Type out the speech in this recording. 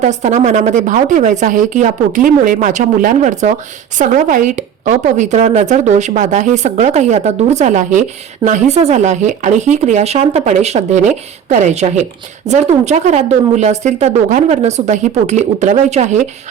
असताना मनामध्ये भाव ठेवायचा आहे की या पोटलीमुळे माझ्या मुलांवरचं सगळं वाईट, अपवित्र, नजरदोष, बाधा हे सगळं काही आता दूर झालं आहे, नाहीसं झालं आहे आणि ही क्रिया शांतपणे श्रद्धेने करायची आहे. जर तुमच्या घरात दोन मुलं असतील तर दोघांवरनं सुद्धा ही पोटली उतरवायची आहे.